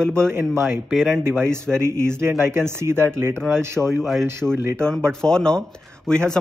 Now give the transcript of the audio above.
Available in my parent device very easily, and I can see that later on. I'll show you later on. But for now, we have some